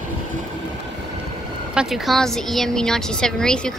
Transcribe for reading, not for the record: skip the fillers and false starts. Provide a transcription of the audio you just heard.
Front through cars, the EMU 97 rear through.